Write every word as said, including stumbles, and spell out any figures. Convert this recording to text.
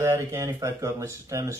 That again, if they've got mycetoma.